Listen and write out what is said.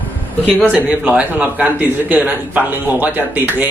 โอเคก็เสร็จเรียบร้อยสำหรับการติดสติกเกอร์นะ อีกฝั่งหนึ่งผมก็จะติดเอง